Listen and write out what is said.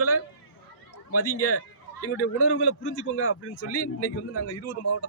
மதிங்க, எங்களுடைய உணர்வுகளை புரிஞ்சுக்கோங்க அப்படின்னு சொல்லி இன்னைக்கு வந்து நாங்கள் 20 மாவட்ட.